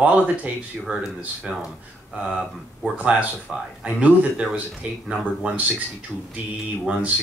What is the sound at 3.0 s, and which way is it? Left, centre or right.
Speech, right.